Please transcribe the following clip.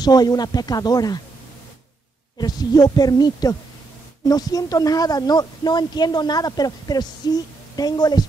Soy una pecadora. Pero si yo permito, no siento nada, no entiendo nada, pero sí tengo el